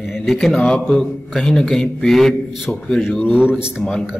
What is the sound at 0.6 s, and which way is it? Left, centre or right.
Mantra, centre.